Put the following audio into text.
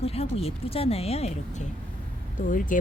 하고 예쁘잖아요. 이렇게 또 이렇게.